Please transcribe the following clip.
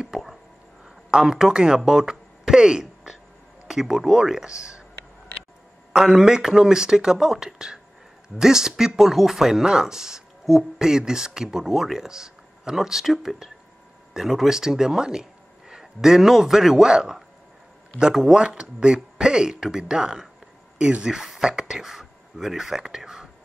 People. I'm talking about paid keyboard warriors. And make no mistake about it, these people who finance, who pay these keyboard warriors, are not stupid. They're not wasting their money. They know very well that what they pay to be done is effective, very effective.